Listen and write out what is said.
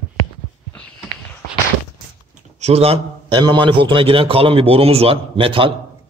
Şuradan emme manifolduna giren kalın bir borumuz var. Metal.